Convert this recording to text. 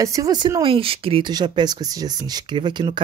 Se você não é inscrito, já peço que você já se inscreva aqui no canal.